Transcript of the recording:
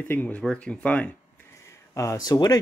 Everything was working fine. So what I